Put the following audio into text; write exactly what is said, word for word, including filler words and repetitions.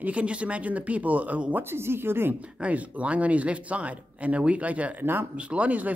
And you can just imagine the people, uh, what's Ezekiel doing? Oh, he's lying on his left side. And a week later, now still on his left.